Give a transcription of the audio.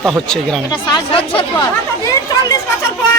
হচ্ছে গ্রামে? এটা 60 বছর পর। 40 বছর পর।